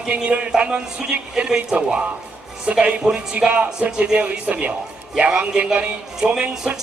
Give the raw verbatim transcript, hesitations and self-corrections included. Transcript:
갱이를 닮은 수직 엘리베이터와 스카이 브릿지가 설치되어 있으며 야간 경관의 조명 설치.